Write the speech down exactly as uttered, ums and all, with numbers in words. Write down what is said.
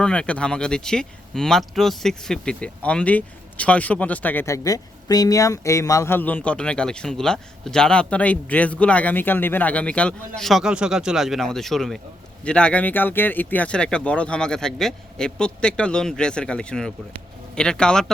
একটা ধামাকা দিচ্ছি মাত্র সিক্স ফিফটিতে, অনলি ছয়শো পঞ্চাশ টাকায় থাকবে প্রিমিয়াম এই মালহার লোন কটনের কালেকশনগুলো। তো যারা আপনারা এই ড্রেসগুলো আগামীকাল নেবেন, আগামীকাল সকাল সকাল চলে আসবেন আমাদের শোরুমে, যেটা আগামীকালকের ইতিহাসের একটা বড় ধামাকা থাকবে এই প্রত্যেকটা লোন ড্রেসের কালেকশনের উপরে। এটার কালারটা।